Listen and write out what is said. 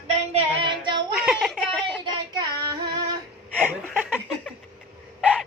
แดงๆ จะไว้ใจ๋ได้กา